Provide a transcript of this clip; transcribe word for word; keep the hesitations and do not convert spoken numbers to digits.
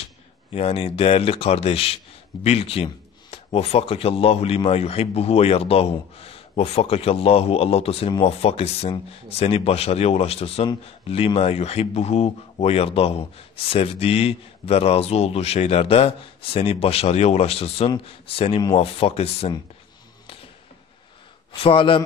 Yani değerli kardeş, bil ki vaffakakallahu lima yuhibbuhu ve yardahu. Vaffakakallahu, Allah da seni muvaffak etsin, seni başarıya ulaştırsın. Lima yuhibbuhu ve yardahu. Sevdiği ve razı olduğu şeylerde seni başarıya ulaştırsın, seni muvaffak etsin. Fa'lem.